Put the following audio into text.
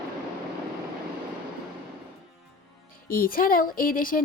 এছাড়াও এই দেশের